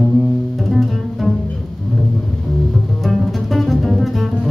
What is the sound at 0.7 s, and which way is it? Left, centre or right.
Music, centre.